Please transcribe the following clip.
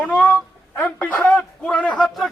কোন এমপি সাহেব কোরআনে হাত।